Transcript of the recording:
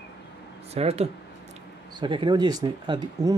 Certo? Só que é que nem eu disse, né? A de 1